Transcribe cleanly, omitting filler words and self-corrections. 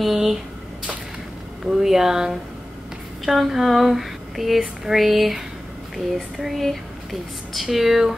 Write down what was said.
Me, Wooyoung, Jongho, these three, these three, these two.